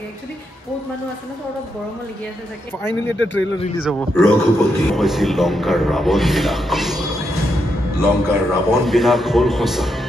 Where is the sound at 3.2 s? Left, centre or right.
Left.